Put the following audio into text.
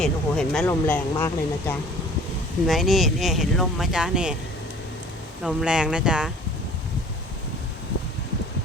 เห็นโอ้โหเห็นไหมลมแรงมากเลยนะจ๊ะ เห็นไหมนี่นี่เห็นลมไหมจ๊ะนี่ ลมแรงนะจ๊ะ